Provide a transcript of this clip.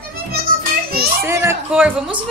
Terceira cor, vamos ver.